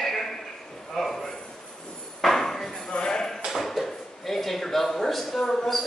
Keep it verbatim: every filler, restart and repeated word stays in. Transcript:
Oh, right. Go ahead. Hey, Tinkerbell, where's the rest